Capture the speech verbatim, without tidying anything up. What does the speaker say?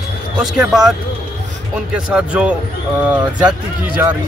उसके बाद उनके साथ जो ज़्यादती की जा रही।